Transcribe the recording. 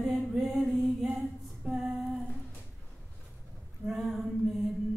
It really gets bad round midnight.